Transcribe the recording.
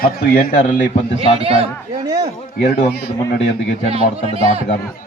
10-8ರಲ್ಲಿ ಪಂದ್ಯ ಸಾಗುತ್ತಾ ಇದೆ. 2 ಅಂಕದ ಮುನ್ನಡೆಯೊಂದಿಗೆ ಜನ್ವಾಡ ತಂಡದ ಆಟಗಾರರು.